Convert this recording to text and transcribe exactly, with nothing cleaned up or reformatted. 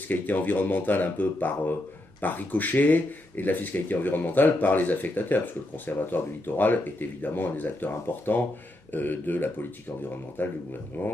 Fiscalité environnementale un peu par, euh, par ricochet et de la fiscalité environnementale par les affectataires, parce que le Conservatoire du littoral est évidemment un des acteurs importants euh, de la politique environnementale du gouvernement.